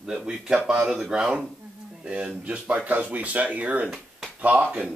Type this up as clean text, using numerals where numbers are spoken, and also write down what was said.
that we've kept out of the ground. And just because we sat here and talk and.